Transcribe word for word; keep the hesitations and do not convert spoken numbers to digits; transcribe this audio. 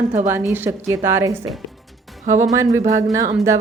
થવાની શક્યતા રહેશે. હવામાન વિભાગના અમદાવાદ.